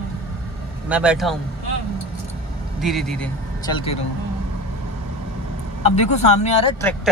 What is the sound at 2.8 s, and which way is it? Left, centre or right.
A man's voice, centre.